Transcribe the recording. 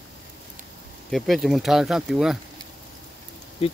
Ces peb tsis mus nrhav sab tim ub na.